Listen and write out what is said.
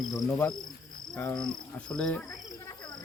ধন্যবাদ, কারণ আসলে।